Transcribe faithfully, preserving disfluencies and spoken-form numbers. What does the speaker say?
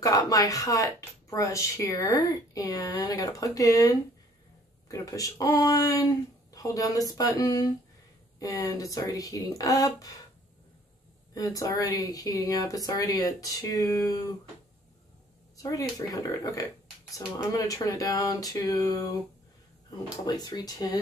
Got my hot brush here and I got it plugged in. I'm gonna push on, hold down this button, and it's already heating up. It's already heating up. It's already at two, it's already at three hundred. Okay, so I'm gonna turn it down to oh, probably three ten.